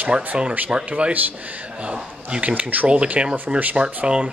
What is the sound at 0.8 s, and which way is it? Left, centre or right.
A man's voice, right.